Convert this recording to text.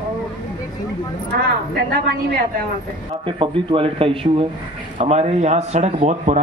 हाँ, गंदा पानी भी आता है वहाँ पे। यहाँ पे पब्लिक टॉयलेट का इशू है। हमारे यहाँ सड़क बहुत पुरानी।